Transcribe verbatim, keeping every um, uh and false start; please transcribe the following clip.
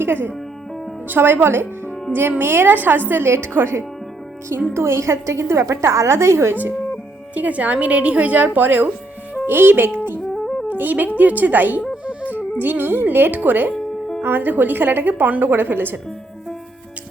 ঠিক আছে, সবাই বলে যে মেয়েরা সাজতে লেট করে, কিন্তু এই ক্ষেত্রে কিন্তু ব্যাপারটা আলাদাই হয়েছে। ঠিক আছে, আমি রেডি হয়ে যাওয়ার পরেও এই ব্যক্তি এই ব্যক্তি হচ্ছে দায়ী, যিনি লেট করে আমাদের হোলি খেলাটাকে পণ্ড করে ফেলেছেন।